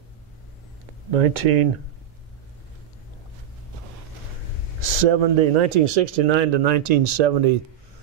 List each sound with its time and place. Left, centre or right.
1.1 s speech: right
4.7 s speech: right